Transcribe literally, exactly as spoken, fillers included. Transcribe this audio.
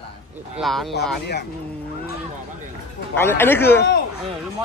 หลานหลานอืมอันนี้อันนี้คือ